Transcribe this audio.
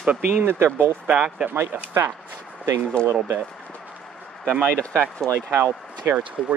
But being that they're both back, that might affect things a little bit. That might affect like how territorial.